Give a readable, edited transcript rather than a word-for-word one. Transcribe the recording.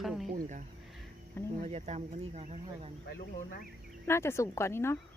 ข้างนี้ ปูนกัน อันนี้ มันจะตามกันนี่ก็เท่าๆกัน ไปลุงนู้นไหม น่าจะสูงกว่านี้เนาะ